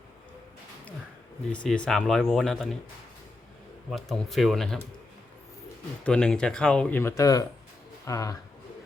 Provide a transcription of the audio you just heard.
DC 300 โวลต์นะตอนนี้ วัดตรงฟิวส์นะครับ อีกตัวหนึ่งจะเข้าอินเวอร์เตอร์